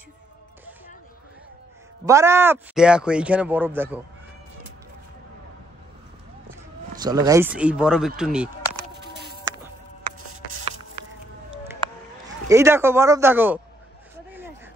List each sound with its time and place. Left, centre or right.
2.0 s speech: centre
7.0 s speech: centre
9.1 s music: right
12.4 s speech: centre
14.1 s a sound: centre